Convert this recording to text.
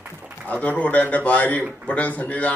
അതോടുകൂടെ എന്റെ ഭാര്യയും ഇവിടെ സന്നിധാനം.